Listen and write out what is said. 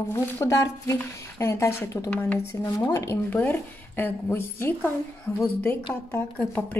В господарстві. Далі тут у мене цинамон, імбир, гвоздика, так, паприка.